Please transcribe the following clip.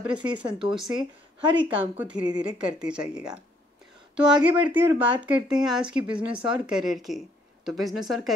से, संतोष से हर एक काम को धीरे धीरे करते जाइएगा। तो आगे बढ़ते हैं और बात करते हैं आज की बिजनेस और करियर की। तो बिजनेस और